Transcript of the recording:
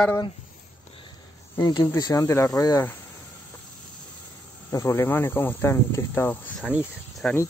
Cardan. Miren qué impresionante la rueda. Los rulemanes cómo están, en qué estado. Sanito.